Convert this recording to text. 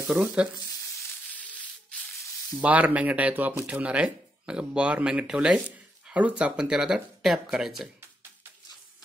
करू तर बार मॅग्नेट आहे तो आपण ठेवणार आहे. बार मॅग्नेट ठेवला आहे, हळूच आपण त्याला आता टॅप करायचं आहे.